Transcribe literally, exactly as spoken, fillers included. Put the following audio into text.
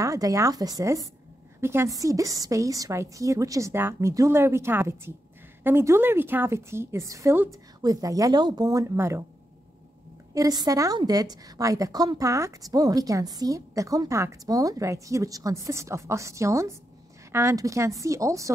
Diaphysis, we can see this space right here, which is the medullary cavity. The medullary cavity is filled with the yellow bone marrow. It is surrounded by the compact bone. We can see the compact bone right here, which consists of osteons, and we can see also